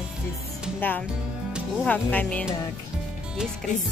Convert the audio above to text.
Здесь. Да, пуговками. Так. Здесь красиво.